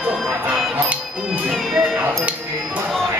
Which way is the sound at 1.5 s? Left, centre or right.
Centre.